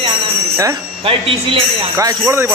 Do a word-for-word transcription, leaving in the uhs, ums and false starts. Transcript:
हैं? कल T C लेने जाना। काय छोड़ दे।